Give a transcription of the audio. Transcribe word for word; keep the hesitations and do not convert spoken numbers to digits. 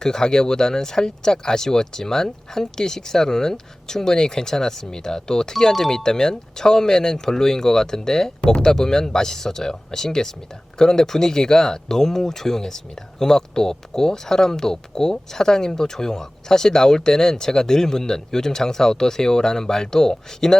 그 가게보다는 살짝 아쉬웠지만 한 끼 식사로는 충분히 괜찮았습니다. 또 특이한 점이 있다면 처음에는 별로인 것 같은데 먹다 보면 맛있어져요. 신기했습니다. 그런데 분위기가 너무 조용했습니다. 음악도 없고 사람도 없고 사장님도 조용하고, 사실 나올 때는 제가 늘 묻는 요즘 장사 어떠세요? 라는 말도 이날